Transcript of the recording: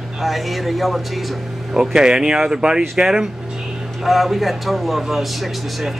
He had a yellow teaser. Okay, any other buddies get him? We got a total of 6 this afternoon.